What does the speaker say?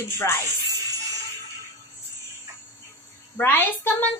Bryce. Bryce, come on.